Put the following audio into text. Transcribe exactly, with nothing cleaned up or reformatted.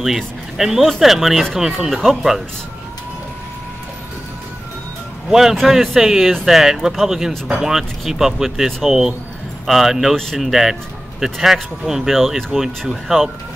East. And most of that money is coming from the Koch brothers. What I'm trying to say is that Republicans want to keep up with this whole uh, notion that the tax reform bill is going to help.